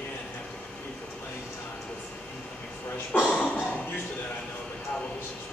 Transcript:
Again, have to compete for playing time with incoming freshmen. I'm used to that, I know, but how will this